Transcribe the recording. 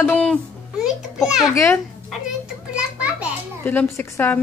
Masyadong pukpugin. Ano ito pala, babe? Tilamsik sa amin.